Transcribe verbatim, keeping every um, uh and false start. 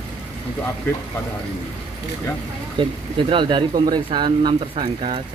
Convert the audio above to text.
Untuk update pada hari ini. Ya. Jenderal, dari pemeriksaan enam tersangka.